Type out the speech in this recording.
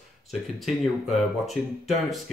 So continue watching, don't skip.